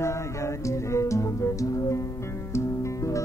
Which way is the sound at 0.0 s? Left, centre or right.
Left.